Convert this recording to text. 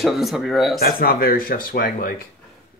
Shove this up your ass. That's not very Chef Swag-like.